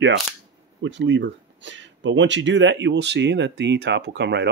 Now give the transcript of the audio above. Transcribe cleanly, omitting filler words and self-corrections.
Yeah, which lever. But once you do that, you will see that the top will come right